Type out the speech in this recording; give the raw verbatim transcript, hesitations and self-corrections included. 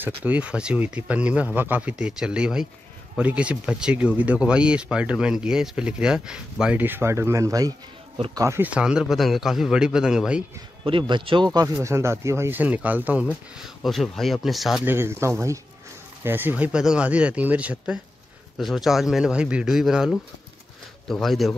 सकते हो ये फंसी हुई थी पन्नी में, हवा काफ़ी तेज़ चल रही है भाई। और ये किसी बच्चे की होगी। देखो भाई ये स्पाइडरमैन की है, इस पर लिख रहा है वाइट स्पाइडरमैन भाई। और काफ़ी शानदार पतंग है, काफ़ी बड़ी पतंग है भाई। और ये बच्चों को काफ़ी पसंद आती है भाई। इसे निकालता हूँ मैं और फिर भाई अपने साथ लेके चलता हूँ भाई। ऐसी भाई पतंग आती रहती है मेरी छत पे, तो सोचा आज मैंने भाई वीडियो ही बना लूँ। तो भाई देखो।